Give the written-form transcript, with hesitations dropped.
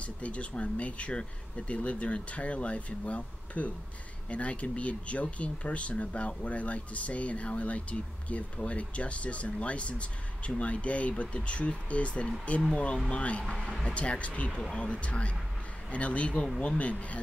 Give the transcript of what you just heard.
That they just want to make sure that they live their entire life in, well, poo. And I can be a joking person about what I like to say and how I like to give poetic justice and license to my day, but the truth is that an immoral mind attacks people all the time. An illegal woman has